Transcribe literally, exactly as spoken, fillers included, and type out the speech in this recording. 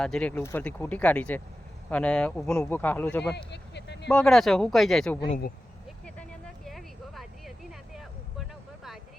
બાજરી એટલે ઉપરથી ખૂટી કાઢી છે અને ઊભું ઊભું ખાલું છે, પણ બગડે છે, હુકાઈ જાય છે ઊભું ઊભું. એક ખેતરની અંદર બે વીઘો બાજરી હતી ને, તે ઉપરના ઉપર બાજરી.